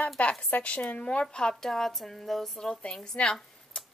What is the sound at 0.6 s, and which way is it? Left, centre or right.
Speech, left.